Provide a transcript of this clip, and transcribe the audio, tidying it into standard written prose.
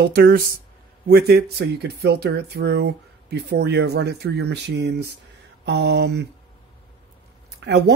Filters with it, so you could filter it through before you run it through your machines. At one